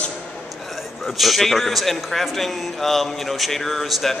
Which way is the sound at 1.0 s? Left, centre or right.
Centre.